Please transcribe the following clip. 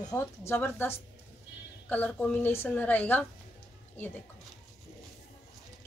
बहुत ज़बरदस्त colour combination रहेगा। ये देखो।